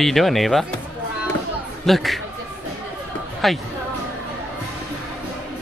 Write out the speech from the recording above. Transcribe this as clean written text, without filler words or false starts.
What are you doing, Ava? Look. Hi.